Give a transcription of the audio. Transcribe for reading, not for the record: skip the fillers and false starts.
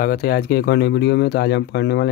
स्वागत है आज के एक और नई वीडियो में। तो आज हम पढ़ने वाले।